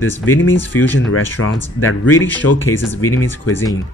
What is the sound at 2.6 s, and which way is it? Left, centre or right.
Speech, centre.